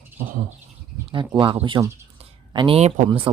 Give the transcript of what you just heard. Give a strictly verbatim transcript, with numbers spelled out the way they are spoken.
โอ้โห น่ากลัวคุณผู้ชม อันนี้ผมส